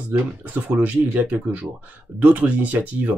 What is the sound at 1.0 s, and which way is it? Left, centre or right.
Speech, right.